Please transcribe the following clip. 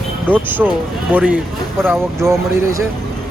150 બોરી ઉપર આવક જોવા મળી રહી છે.